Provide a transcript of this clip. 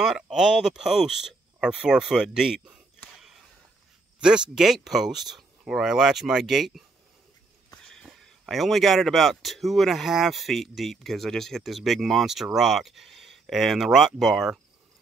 Not all the posts are 4 foot deep. This gate post, where I latch my gate, I only got it about 2.5 feet deep because I just hit this big monster rock, and the rock bar